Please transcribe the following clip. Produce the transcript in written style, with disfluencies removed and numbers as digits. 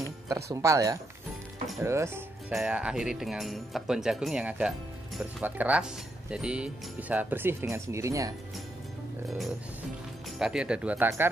tersumpal ya. Terus saya akhiri dengan tebon jagung yang agak bersifat keras, jadi bisa bersih dengan sendirinya. Terus tadi ada dua takar,